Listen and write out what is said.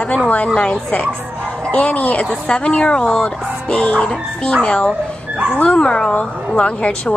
7196. Annie is a 7-year-old spayed female blue merle long-haired Chihuahua.